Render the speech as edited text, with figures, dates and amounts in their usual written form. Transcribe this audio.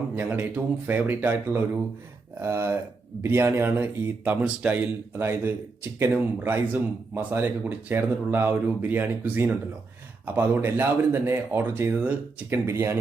ഞങ്ങളുടെ ഏറ്റവും ഫേവറേറ്റ് ആയിട്ടുള്ള ഒരു ബിരിയാണിയാണ് ഈ തമിഴ് സ്റ്റൈൽ, അതായത് ചിക്കനും റൈസും മസാലയൊക്കെ കൂടി ചേർന്നിട്ടുള്ള ആ ഒരു ബിരിയാണി ക്യുസീൻ ഉണ്ടല്ലോ. അപ്പോൾ അതുകൊണ്ട് എല്ലാവരും തന്നെ ഓർഡർ ചെയ്തത് ചിക്കൻ ബിരിയാണി.